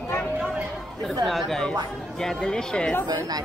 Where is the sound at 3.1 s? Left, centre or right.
Right.